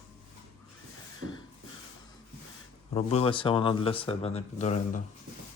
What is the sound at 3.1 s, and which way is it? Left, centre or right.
Speech, centre.